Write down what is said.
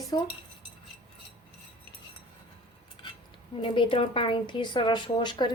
અને 2-3 પાણીથી સરસ વોશ કરી.